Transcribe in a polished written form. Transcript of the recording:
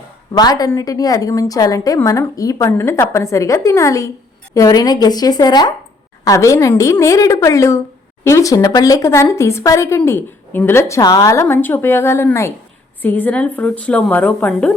వాటన్నిటినీ అధిగమించాలంటే మనం ఈ పండుని తప్పనిసరిగా తినాలి. ఎవరైనా గెస్ చేశారా? అవేనండి నేరేడు పళ్ళు. ఇవి చిన్న పళ్ళే కదా అని తీసిపారేయకండి. ఇందులో చాలా మంచి ఉపయోగాలున్నాయి. సీజనల్ ఫ్రూట్స్లో మరో పండు.